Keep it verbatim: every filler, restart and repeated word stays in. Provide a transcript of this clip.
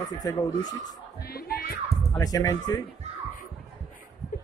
Chce go udusić? Ale się męczy.